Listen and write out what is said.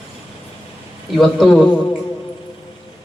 ಇವತ್ತು.